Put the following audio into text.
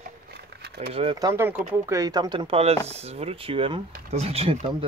Także tamtą kopułkę i tamten palec zwróciłem. To znaczy tamten.